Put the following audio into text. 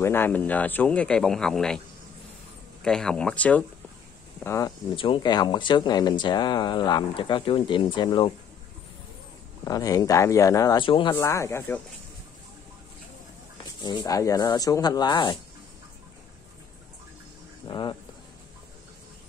Bữa nay mình xuống cái cây bông hồng này, cây hồng mắt xước. Đó, mình xuống cây hồng mắt xước này mình sẽ làm cho các chú anh chị mình xem luôn. Đó, thì hiện tại bây giờ nó đã xuống hết lá rồi các chú. Hiện tại bây giờ nó đã xuống hết lá rồi. Đó.